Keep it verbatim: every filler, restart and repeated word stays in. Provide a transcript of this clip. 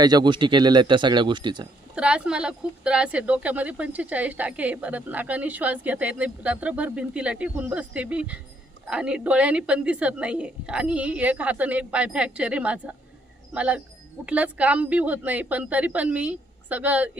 ज्या गोष्टी केलेल्या आहेत त्या सगळ्या गोष्टीचा. त्रास मला खूप त्रास आहे. डोक्यामध्ये पंचेचाळीस टाके आहे, परत नाकाने श्वास घेता येत नाही, रात्रभर भिंतीला टेकून बसते मी आणि डोळ्यांनी पण दिसत नाही आहे आणि एक हाताने एक पाय फ्रॅक्चर आहे माझा. मला कुठलंच काम बी होत नाही, पण तरी पण मी सगळं.